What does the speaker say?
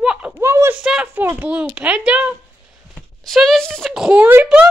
What was that for, Blue Panda? So this is the Corey book?